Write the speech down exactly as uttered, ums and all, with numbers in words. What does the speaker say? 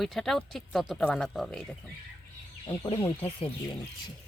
মুইঠাটাও ঠিক ততটা বানাতে হবে। এই দেখুন, এরকম করে মুইঠা সেপ দিয়ে নিচ্ছি।